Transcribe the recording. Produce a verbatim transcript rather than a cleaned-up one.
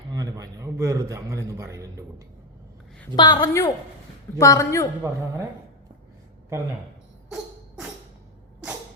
അങ്ങനെ പറഞ്ഞു വെറുതെ അങ്ങനെയൊന്നും പറയില്ല എന്റെ കുട്ടി. പറഞ്ഞു പറഞ്ഞു. ഇജ്ജ് പറഞ്ഞോ? അങ്ങനെ പറഞ്ഞോ?